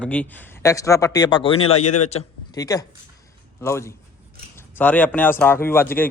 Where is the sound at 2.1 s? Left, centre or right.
Centre.